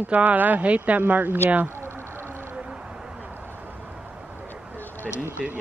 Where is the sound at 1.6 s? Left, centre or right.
Right.